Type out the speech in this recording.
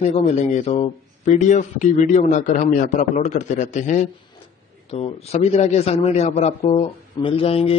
को मिलेंगे। तो पीडीएफ की वीडियो बनाकर हम यहाँ पर अपलोड करते रहते हैं। तो सभी तरह के असाइनमेंट यहाँ पर आपको मिल जाएंगे।